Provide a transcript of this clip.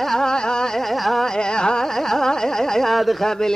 دخمل.